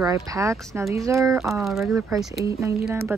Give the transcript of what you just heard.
Dry packs. Now these are regular price $8.99, but